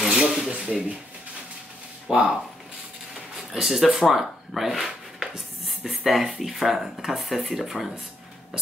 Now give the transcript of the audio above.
Look at this baby. Wow. This is the front, right? This is the sassy front. Look how sexy the front is.